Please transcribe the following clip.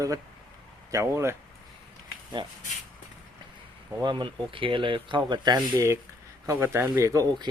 ก็ เจ๋วเลย เนี่ย ผมว่ามันโอเคเลยเข้ากับจานเบรกเข้ากับจานเบรกก็โอเค